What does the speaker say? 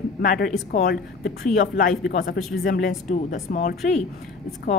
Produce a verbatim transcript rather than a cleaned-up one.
Matter is called the tree of life because of its resemblance to the small tree. It's called.